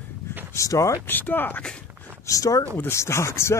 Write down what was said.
Start stock. Start with a stock set.